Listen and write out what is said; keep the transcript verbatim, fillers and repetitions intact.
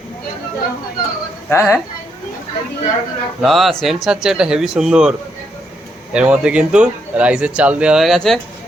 হ্যাঁ হ্যাঁ, না, সেন্ট ছাড়ছে, এটা হেভি সুন্দর। এর মধ্যে কিন্তু রাইসের চাল দেওয়া হয়ে গেছে।